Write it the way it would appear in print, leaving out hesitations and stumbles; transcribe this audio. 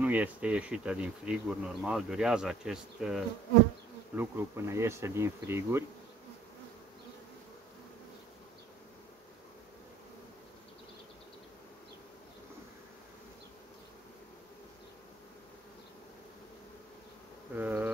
Nu este ieșită din friguri, normal, durează acest lucru până iese din friguri.